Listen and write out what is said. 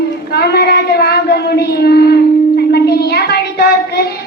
காமராஜர் வாங்க முடியுமா? பட்டினியா படித்தோர்க்கு.